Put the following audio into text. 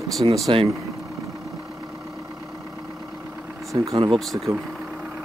In the same kind of obstacle.